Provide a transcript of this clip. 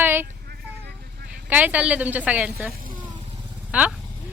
काय काय चाललंय तुमच्या सगळ्यांचं? हा.